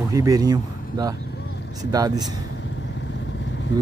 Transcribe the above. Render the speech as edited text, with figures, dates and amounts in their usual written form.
O ribeirinho da cidades.